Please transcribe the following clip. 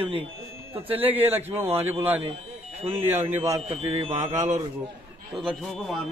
नहीं तो चले गए लक्ष्मण वहां से बुलाने। सुन लिया उसने बात करते हुए महाकाल और को, तो लक्ष्मण को मारने।